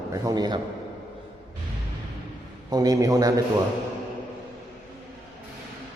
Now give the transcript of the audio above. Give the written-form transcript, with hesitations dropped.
ไปห้องนี้ครับ ห้องนี้มีห้องน้ำในตัว